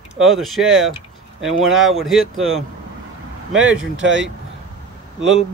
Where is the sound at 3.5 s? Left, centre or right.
Right.